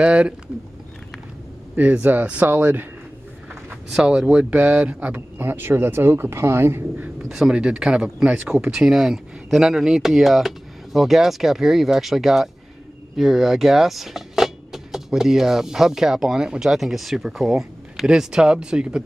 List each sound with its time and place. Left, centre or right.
0.0 s speech: right
1.8 s speech: right
3.9 s speech: centre
5.1 s speech: right
7.2 s speech: centre
8.8 s speech: centre
18.0 s speech: centre